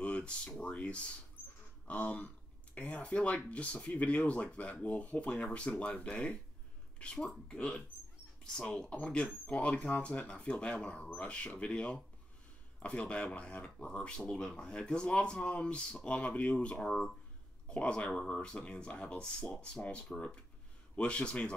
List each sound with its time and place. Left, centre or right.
0.0 s speech: centre
16.7 s speech: centre
17.6 s speech: centre